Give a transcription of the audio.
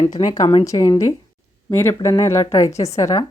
వెంటనే కామెంట్ చేయండి. మీరు ఎప్పుడైనా ఇలా ట్రై చేశారా?